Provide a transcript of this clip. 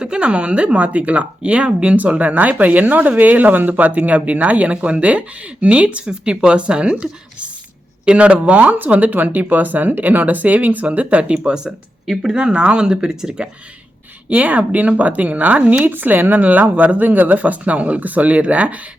நம்ம வந்து மாற்றிக்கலாம். ஏன் அப்படின்னு சொல்கிறேன்னா, இப்போ என்னோடய வேல வந்து பார்த்தீங்க அப்படின்னா எனக்கு வந்து நீட்ஸ் 50%, என்னோடய வாண்ட்ஸ் வந்து 20%, என்னோடய சேவிங்ஸ் வந்து 30%. இப்படி தான் நான் வந்து பிரிச்சிருக்கேன். ஏன் அப்படின்னு பார்த்தீங்கன்னா, நீட்ஸில் என்னென்னலாம் வருதுங்கிறத ஃபஸ்ட் நான் உங்களுக்கு சொல்லிடுறேன்.